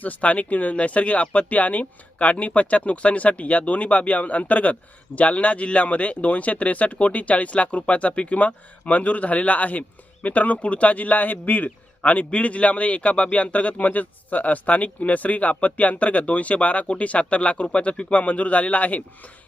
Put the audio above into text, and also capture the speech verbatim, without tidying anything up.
स्थानिक नैसर्गिक आपत्ती आणि काढणी पश्चात नुकसानीसाठी या दोन्ही बाबी अंतर्गत जालना जिल्ह्यामध्ये दोनशे त्रेसष्ट कोटी चाळीस लाख रुपयाचा पीक विमा मंजूर झालेला आहे. मित्रांनो, पुढचा जिल्हा आहे बीड आणि बीड जिल्ह्यामध्ये एका बाबी अंतर्गत म्हणजे स्थानिक नैसर्गिक आपत्ती अंतर्गत दोनशे बारा कोटी शहात्तर लाख रुपयाचा पीक विमा मंजूर झालेला आहे.